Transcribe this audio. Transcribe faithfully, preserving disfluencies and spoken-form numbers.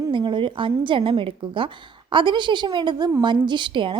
നിങ്ങളൊരു അഞ്ചെണ്ണം എടുക്കുക. അതിനുശേഷം വേണ്ടത് മഞ്ചിഷ്ടയാണ്.